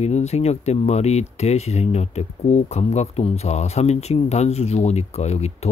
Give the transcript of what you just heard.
여기는 생략된 말이 that이 생략됐고 감각동사 3인칭 단수 주어니까 여기 the.